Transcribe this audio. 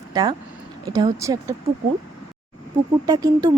এটা হচ্ছে একটা পুকুর। পুকুরটা কিন্তু।